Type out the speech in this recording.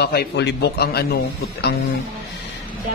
Kay fully book ang ano, ang.